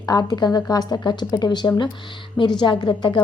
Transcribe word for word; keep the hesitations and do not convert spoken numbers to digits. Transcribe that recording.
ఆర్థికంగా కాస్త ఖర్చు పెట్టే విషయంలో మీరు జాగ్రత్తగా.